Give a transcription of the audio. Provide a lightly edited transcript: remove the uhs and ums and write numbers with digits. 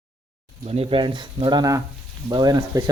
ಬನ್ನಿ ಫ್ರೆಂಡ್ಸ್, ನೋಡೋಣ ಬಾವೇನೋ ಸ್ಪೆಷಲ್.